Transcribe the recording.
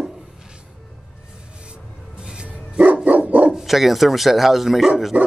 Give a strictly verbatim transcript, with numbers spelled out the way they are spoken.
Checking the thermostat housing to make sure there's no